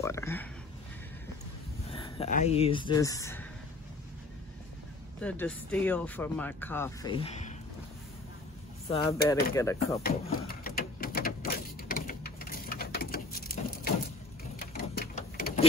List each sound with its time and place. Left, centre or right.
0.0 s a sound: centre
1.9 s speech: left
5.2 s speech: centre; by 7.5 s left
8.8 s speech: left
9.6 s speech: centre
10.2 s a sound: left